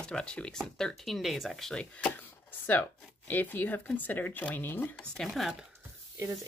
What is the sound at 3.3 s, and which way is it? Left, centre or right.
Speech, left.